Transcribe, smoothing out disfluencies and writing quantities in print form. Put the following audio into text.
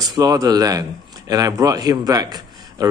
Explore the land, and I brought him back a